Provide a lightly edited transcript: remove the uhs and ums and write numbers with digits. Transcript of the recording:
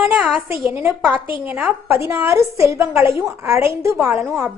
ஆசை என்னன்னு பார்த்தீங்கன்னா 16 செல்வங்களையும் அடைந்து வாழணும்.